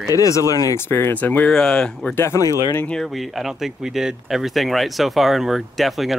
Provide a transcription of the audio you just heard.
It is a learning experience, and we're definitely learning here. I don't think we did everything right so far, and we're definitely going to